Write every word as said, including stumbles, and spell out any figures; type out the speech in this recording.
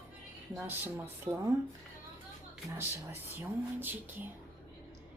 Наши масла, наши лосьончики.